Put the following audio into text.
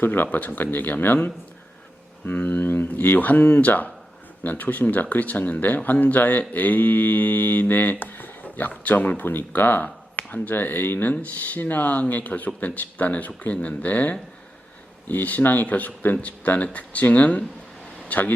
스토리를 아빠 잠깐 얘기하면 이 환자, 그냥 초심자 크리스찬인데 환자의 애인의 약점을 보니까 환자의 애인은 신앙에 결속된 집단에 속해 있는데 이 신앙에 결속된 집단의 특징은 자기